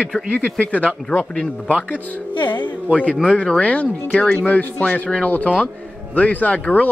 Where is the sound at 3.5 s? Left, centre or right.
Left.